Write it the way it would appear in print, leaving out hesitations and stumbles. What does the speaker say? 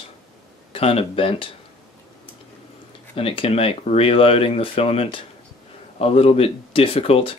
Kind of bent, and it can make reloading the filament a little bit difficult.